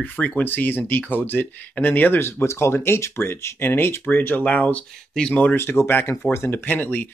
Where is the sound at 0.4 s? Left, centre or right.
Left.